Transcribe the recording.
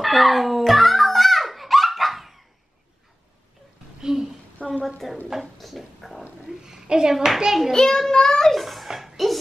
Oh. Cola! Vamos botando aqui a cola. Eu já vou pegando. Eu não...